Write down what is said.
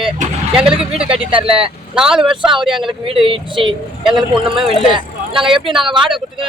எங்களுக்கு வீடு கட்டி தரல. 4 வருஷம் அவர் எங்களுக்கு வீடு இடிச்சு எங்களுக்கு ஒண்ணுமே இல்லை. நாங்கள் எப்படி நாங்கள் வாடகை கொடுத்து.